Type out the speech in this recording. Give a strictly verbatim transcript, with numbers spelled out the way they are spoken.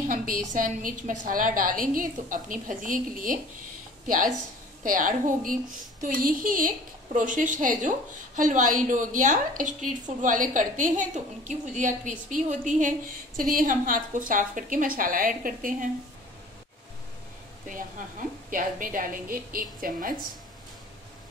हम बेसन मिर्च मसाला डालेंगे तो अपनी भजिए के लिए प्याज तैयार होगी। तो यही एक प्रोसेस है जो हलवाई लोग या स्ट्रीट फूड वाले करते हैं, तो उनकी भुजिया क्रिस्पी होती है। चलिए हम हाथ को साफ करके मसाला ऐड करते हैं। तो यहाँ हम प्याज में डालेंगे एक चम्मच।